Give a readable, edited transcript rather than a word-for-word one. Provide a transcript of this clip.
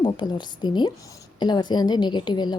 ಮೋಪಲ್ಲಿ ಒರೆಸ್ತೀನಿ. ಎಲ್ಲ ಒರೆಸಿ, ಅಂದರೆ ನೆಗೆಟಿವ್ ಎಲ್ಲ.